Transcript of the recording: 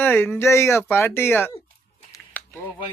ఎంజాయ్గా పార్టీగా.